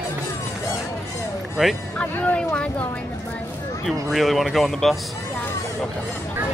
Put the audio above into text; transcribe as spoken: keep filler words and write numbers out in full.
Right? I really want to go on the bus. You really want to go on the bus? Yeah. Okay.